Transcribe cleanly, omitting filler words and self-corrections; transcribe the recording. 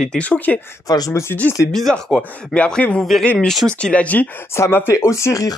J'étais choqué. Enfin, je me suis dit, c'est bizarre, quoi. Mais après, vous verrez, Michou, ce qu'il a dit, ça m'a fait aussi rire.